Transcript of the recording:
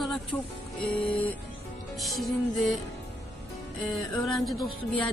Olarak çok şirindi, öğrenci dostu bir yer.